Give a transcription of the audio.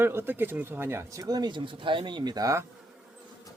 어떻게 정수하냐? 지금이 정수 타이밍입니다.